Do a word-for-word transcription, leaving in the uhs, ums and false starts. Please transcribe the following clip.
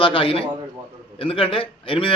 దాకా ఆగినాయి. ఎందుకంటే ఎనిమిది.